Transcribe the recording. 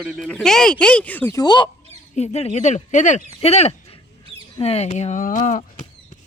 ಏಯ್ ಏಯ್, ಅಯ್ಯೋ, ಎದಳು ಎದಳು ಎದಳು ಎದಳು, ಅಯ್ಯೋ.